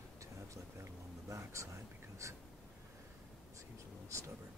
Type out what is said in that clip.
tabs like that along the back side because it seems a little stubborn.